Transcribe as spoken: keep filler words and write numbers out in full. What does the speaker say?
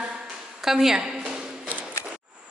Come here.